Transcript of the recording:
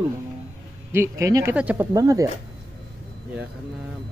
Ji, kayaknya kita cepet banget ya. Ya karena.